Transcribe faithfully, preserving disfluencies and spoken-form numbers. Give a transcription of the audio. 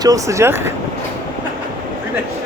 Çok sıcak.